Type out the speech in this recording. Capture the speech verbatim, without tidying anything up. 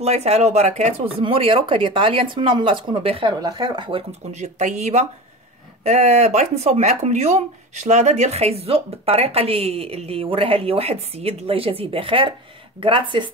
الله تعالى وبركاته. زموريا روكا دي إيطاليا، نتمنى من الله تكونوا بخير وعلى خير واحوالكم تكون جد طيبة. أه بغيت نصوب معكم اليوم شلاضه ديال خيزو بالطريقة اللي اللي وراها لي واحد السيد الله يجازيه بخير، Grazie.